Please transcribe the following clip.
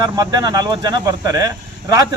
ಮಧ್ಯಾಹ್ನ 40 ಜನ ಬರ್ತಾರೆ, ರಾತ್ರಿ.